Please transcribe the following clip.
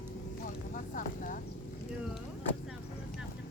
โทรศัพท์เหรอ เดี๋ยวโทรศัพท์